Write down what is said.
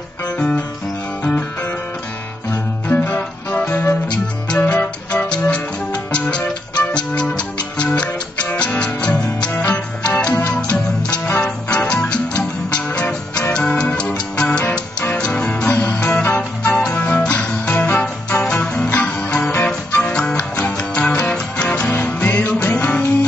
Meu bem.